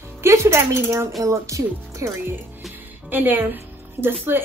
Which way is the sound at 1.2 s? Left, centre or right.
Right.